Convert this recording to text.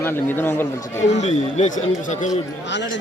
మిథున ఒంగోలు బుల్స్. ఉంది. లేదు సార్, మీకు చక్కగా.